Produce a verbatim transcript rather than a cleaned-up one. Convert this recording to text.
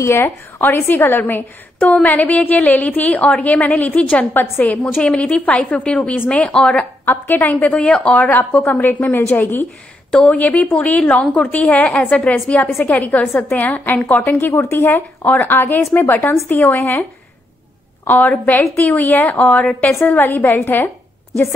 है और इसी कलर में। तो मैंने भी एक ये ले ली थी और ये मैंने ली थी जनपद से, मुझे ये मिली थी five fifty rupees में और अब के टाइम पे तो ये और आपको कम रेट में मिल जाएगी। तो ये भी पूरी लॉन्ग कुर्ती है, as a dress भी आप इसे कैरी कर सकते हैं एंड कॉटन की कुर्ती है और आगे इसमें बटन्स दिए हुए हैं और बेल्ट दी हुई है और टेसल वाली बेल्ट है जिससे।